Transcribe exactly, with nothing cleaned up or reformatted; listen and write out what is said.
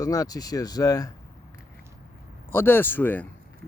To znaczy się, że odeszły.